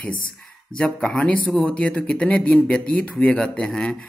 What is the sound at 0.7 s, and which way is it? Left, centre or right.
Speech, centre.